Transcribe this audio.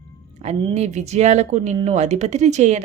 అన్ని విజయాలకు నిన్ను అధిపతిని చేయడానికి.